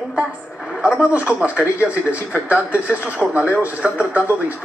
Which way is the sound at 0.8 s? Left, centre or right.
Right.